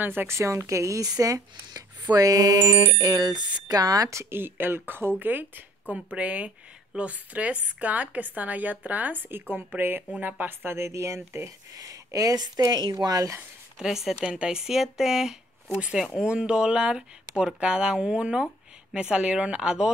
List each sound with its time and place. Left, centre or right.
0.0 s speech: right
0.3 s speech: right
4.1 s a woman's voice: right
10.9 s speech: right
11.7 s speech: right
13.7 s speech: centre